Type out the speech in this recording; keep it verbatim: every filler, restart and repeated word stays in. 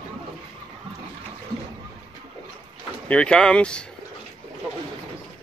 Here he comes.